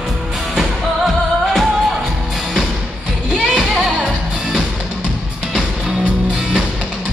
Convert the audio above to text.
Oh, yeah.